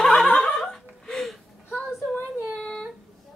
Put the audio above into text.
Halo semuanya.